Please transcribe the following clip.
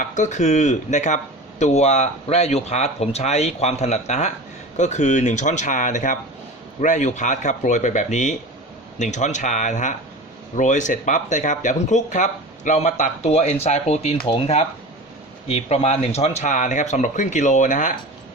ก็คือนะครับตัวแร่ยูพาร์ทผมใช้ความถนัดนะฮะก็คือ 1 ช้อนชานะครับ แร่ยูพาร์ทครับโรยไปแบบนี้ 1 ช้อนชานะฮะ โรยเสร็จปั๊บนะครับอย่าเพิ่งคลุกครับ เรามาตักตัวเอนไซม์โปรตีนผงครับ อีกประมาณ 1 ช้อนชานะครับสำหรับครึ่งกิโลนะฮะ